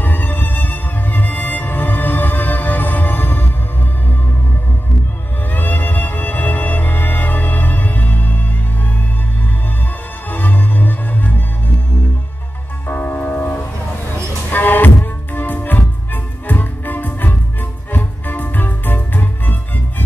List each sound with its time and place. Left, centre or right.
0.0 s music: left
5.5 s music: left
10.3 s music: left
12.8 s music: left
14.1 s a sound: left
15.3 s music: left